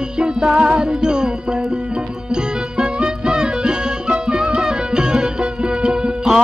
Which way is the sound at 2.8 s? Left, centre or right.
Centre.